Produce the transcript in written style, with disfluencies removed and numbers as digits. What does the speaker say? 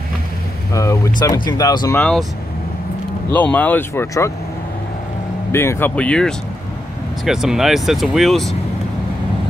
With 17,000 miles, low mileage for a truck, being a couple years. It's got some nice sets of wheels.